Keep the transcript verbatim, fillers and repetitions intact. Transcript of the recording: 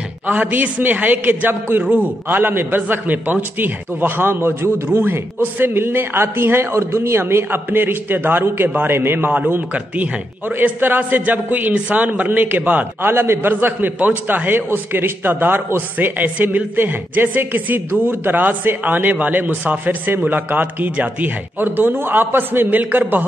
अहदीस में है कि जब कोई रूह आलम बरज़ख में पहुंचती है तो वहां मौजूद रूहें उससे मिलने आती हैं और दुनिया में अपने रिश्तेदारों के बारे में मालूम करती हैं। और इस तरह से जब कोई इंसान मरने के बाद आलम बरज़ख में पहुंचता है, उसके रिश्तेदार उससे ऐसे मिलते हैं जैसे किसी दूर दराज से आने वाले मुसाफिर से मुलाकात की जाती है, और दोनों आपस में मिलकर बहुत।